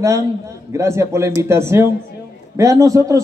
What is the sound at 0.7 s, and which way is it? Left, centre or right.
A man's voice, centre.